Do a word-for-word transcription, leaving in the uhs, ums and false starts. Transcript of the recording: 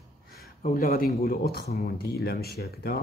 اولا غادي نقولوا autrement dit، لا ماشي هكذا.